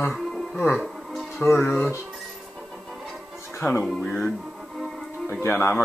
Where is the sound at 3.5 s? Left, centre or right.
Left.